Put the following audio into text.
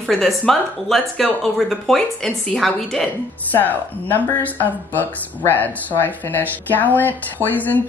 For this month. Let's go over the points and see how we did. So, numbers of books read. So I finished Gallant, Poison.